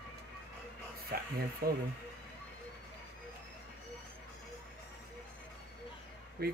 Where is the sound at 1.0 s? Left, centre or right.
Right.